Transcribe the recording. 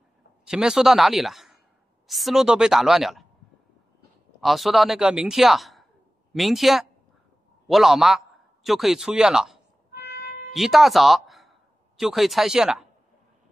前面说到哪里了？思路都被打乱掉了。啊，说到那个明天啊，明天我老妈就可以出院了，一大早就可以拆线了。